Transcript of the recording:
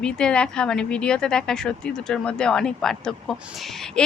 টিভিতে দেখা মানে ভিডিওতে দেখা সত্যি দুটোর মধ্যে অনেক পার্থক্য।